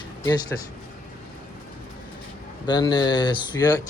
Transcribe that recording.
Gençler. Ben suya.